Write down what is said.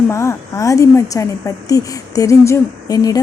ஆதி மச்சானை பற்றி தெரிஞ்சும் என்னிடம்.